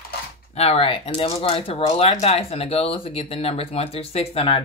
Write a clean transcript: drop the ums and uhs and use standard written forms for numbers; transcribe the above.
All right, and then we're going to roll our dice, and the goal is to get the numbers 1 through 6 on our